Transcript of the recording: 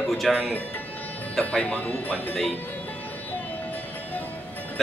جنګ د پیمانو غوندې دی.